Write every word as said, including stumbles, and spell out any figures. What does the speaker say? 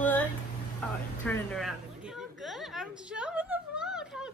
Look. Oh, turn it around and get Look how good I'm showing the vlog. How